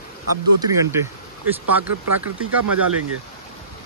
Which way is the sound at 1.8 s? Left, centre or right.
Centre.